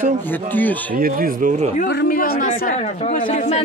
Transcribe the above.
700. 700 doğru. 1 milyondan sattım.